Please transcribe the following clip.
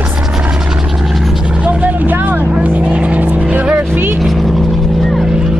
Don't let him down. It hurt his feet. It hurt his feet?